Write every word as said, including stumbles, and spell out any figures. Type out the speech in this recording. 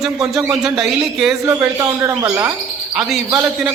కొంచెం కొంచెం కొంచెం డైలీ కేజ్లో పెడతా ఉండడం వల్ల అవి ఇవాళ తిన.